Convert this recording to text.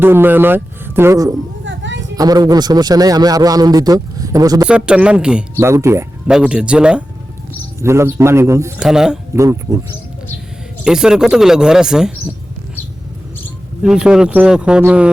উন্নয়ন হয় তাহলে আমারও কোনো সমস্যা নেই, আমি আরও আনন্দিত। এবং শুধু চরটার নাম কি? বাগুটিয়া। বাগুটিয়া, জেলা? জেলা মানিকগঞ্জ। থানা? দৌলতপুর। এই চরে কতগুলো ঘর আছে? এই চরে তো এখন।